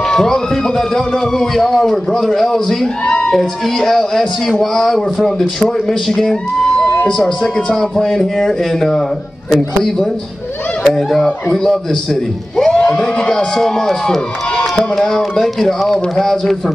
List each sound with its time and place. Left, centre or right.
0.1 s speech: centre
12.7 s speech: left
13.6 s speech: centre